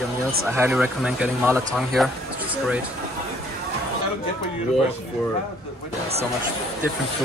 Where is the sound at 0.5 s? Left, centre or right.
Centre.